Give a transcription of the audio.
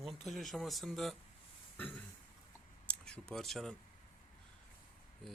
Montaj aşamasında şu parçanın